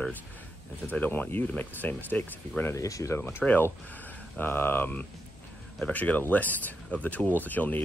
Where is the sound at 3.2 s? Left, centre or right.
Left.